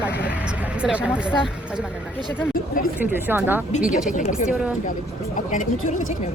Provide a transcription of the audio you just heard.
Yaşamakta yaşadım. Çünkü şu anda video çekmek istiyorum. Yani unutuyoruz ve çekmiyoruz.